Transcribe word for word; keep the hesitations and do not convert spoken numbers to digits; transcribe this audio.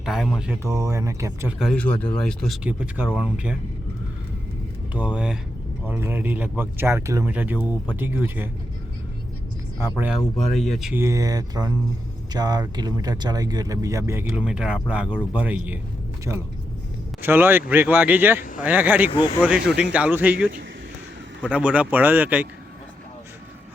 Time હશે તો એને કેપ્ચર કરીશું, અધરવાઇઝ તો સ્કીપ જ કરવાનું છે. તો હવે ઓલરેડી લગભગ ચાર કિલોમીટર જેવું પતી ગયું છે. આપણે આ ઊભા રહીએ છીએ. ત્રણ ચાર કિલોમીટર ચલાઈ ગયું એટલે બીજા બે કિલોમીટર આપણે આગળ ઊભા રહીએ. ચલો ચલો, એક બ્રેક વાગી છે. અહીંયા ગાડી ગોપ્રોથી શૂટિંગ ચાલુ થઈ ગયું છે. ફોટા બોટા પડે છે કંઈક.